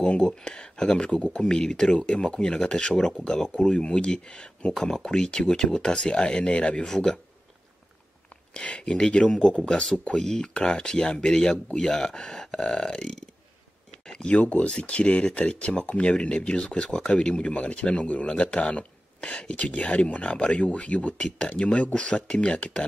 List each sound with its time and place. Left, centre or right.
0.0 s speech: left
4.7 s speech: centre; by 6.9 s left
6.9 s speech: centre
8.5 s speech: left
14.0 s a sound: centre
14.3 s speech: left